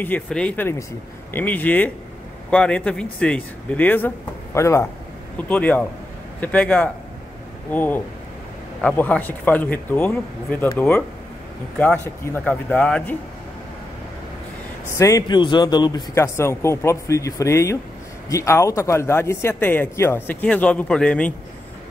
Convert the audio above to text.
MG Freio, peraí, MC. MG 4026, beleza? Olha lá, tutorial. Você pega a borracha que faz o retorno, o vedador, encaixa aqui na cavidade, sempre usando a lubrificação com o próprio fluido de freio de alta qualidade. Esse ATE aqui, ó, esse aqui resolve o problema, hein?